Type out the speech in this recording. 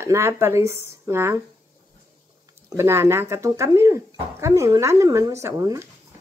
Na paris nga banana katong kami una naman mo sa una.